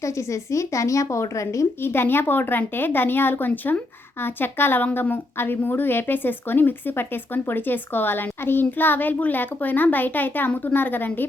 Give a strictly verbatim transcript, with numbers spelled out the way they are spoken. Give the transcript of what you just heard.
వచ్చేసేసి ధనియా పౌడర్ అండి. ఈ ధనియా పౌడర్ అంటే ధనియాలు కొంచెం చెక్క, లవంగము అవి మూడు వేపేసేసుకొని మిక్సీ పట్టేసుకొని పొడి చేసుకోవాలండి. అది ఇంట్లో అవైలబుల్ లేకపోయినా బయట అయితే అమ్ముతున్నారు కదండి.